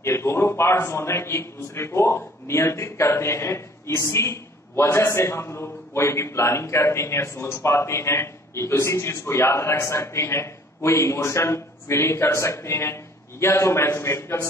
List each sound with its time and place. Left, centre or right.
0.0 s a man's voice: left